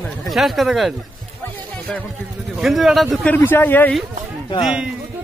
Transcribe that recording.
শেষ কথা কয়ে। কিন্তু একটা দুঃখের বিষয় এই।